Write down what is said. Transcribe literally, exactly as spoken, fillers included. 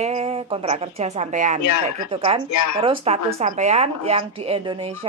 kontrak kerja sampean Ya. kayak gitu kan. Ya. Terus status sampean yang di Indonesia.